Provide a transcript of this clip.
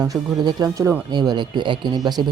অংশ ঘুরে দেখলাম। চলো এবার একটু এক ইউনিট বাসের।